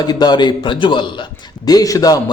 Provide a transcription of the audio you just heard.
ಆಗಿದ್ದಾರೆ ಪ್ರಜ್ವಲ್. ದೇಶದ.